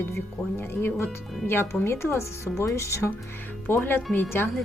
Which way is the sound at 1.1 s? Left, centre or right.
Centre.